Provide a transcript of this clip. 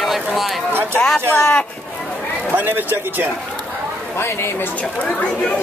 Line for line. I'm Jackie Chan. Aflac. My name is Jackie Chan. My name is Chuck.